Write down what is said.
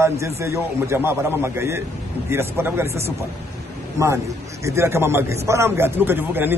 Ngezeyo umujama baramamagaye, mbwira Super, ndavuga nti: "Super man, Edera akamamagaye." Super arambwira ati: "Ntukajya uvugana.